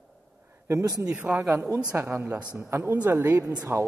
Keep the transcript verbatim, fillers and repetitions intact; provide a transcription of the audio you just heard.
Wir müssen die Frage an uns heranlassen, an unser Lebenshaus.